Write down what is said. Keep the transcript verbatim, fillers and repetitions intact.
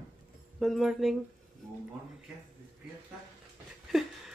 Good morning. Good morning, ¿qué haces? ¿Despierta?